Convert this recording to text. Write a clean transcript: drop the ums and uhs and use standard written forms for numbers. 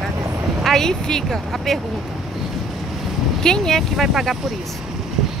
Aí fica a pergunta: quem é que vai pagar por isso?